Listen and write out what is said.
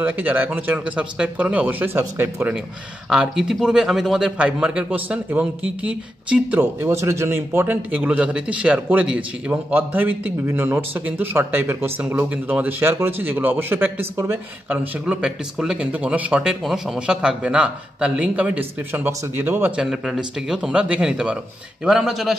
রাখি, যারা এখনও চ্যানেলকে সাবস্ক্রাইব করোনি অবশ্যই সাবস্ক্রাইব করে নিও। আর ইতিপূর্বে আমি তোমাদের 5 মার্কের কোশ্চেন এবং কি কি চিত্র এবছরের জন্য ইম্পর্টেন্ট এগুলো যথারীতি শেয়ার করে দিয়েছি এবং অধ্যায়ভিত্তিক বিভিন্ন নোটসও কিন্তু শর্ট টাইপের কোশ্চেনগুলোও কিন্তু তোমাদের শেয়ার করেছি, যেগুলো অবশ্যই প্র্যাকটিস করবে, কারণ সেগুলো প্র্যাকটিস করলে কিন্তু কোনো শর্টের কোনো সমস্যা থাকবে না। তার লিঙ্ক আমি ডিসক্রিপশন বক্সে দিয়ে দেবো বা চ্যানেল প্লেলিস্টে গিয়েও তোমরা দেখে নিতে পারো। এবার আমরা চলে আসি।